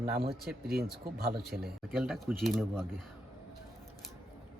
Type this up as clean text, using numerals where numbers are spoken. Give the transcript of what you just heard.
নাম হচ্ছে প্রিন্স, খুব ভালো ছেলে। নারকেলটা কুচিয়ে নেবো আগে।